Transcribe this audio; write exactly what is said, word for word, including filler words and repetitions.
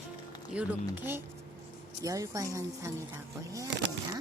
요렇게 열과 현상이라고 해야 되나?